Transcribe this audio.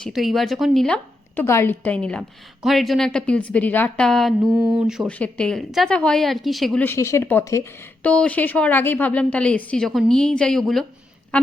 তো এইবার যখন নিলাম তো গার্লিকটাই নিলাম। ঘরের জন্য একটা পিলসবেরির আটা, নুন, সর্ষের তেল যা যা হয় আর কি, সেগুলো শেষের পথে। তো শেষ হওয়ার আগেই ভাবলাম তাহলে এসছি যখন নিয়েই যাই ওগুলো।